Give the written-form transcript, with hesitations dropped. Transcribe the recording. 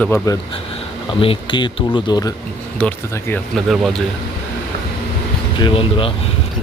পারবেন আমি কি তুলে ধরতে থাকি আপনাদের মাঝে। প্রিয় বন্ধুরা।